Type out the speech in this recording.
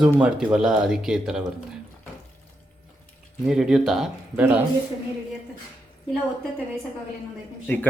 Zoom ಮಾಡ್ತೀವಲ್ಲ, ಅದಕ್ಕೆ ಈ ಥರ ಬರುತ್ತೆ. ನೀರು ಹಿಡಿಯುತ್ತಾ? ಬೇಡ. ನೀರು ಹಿಡಿಯುತ್ತೆ, ನೀರು ಹಿಡಿಯುತ್ತೆ. ಇಲ್ಲ, ಒತ್ತತ್ತೆ, ಬೇಯಿಸೋಕ್ಕಾಗಲ್ಲ ಇನ್ನೊಂದು 5 ನಿಮಿಷ. ಈ.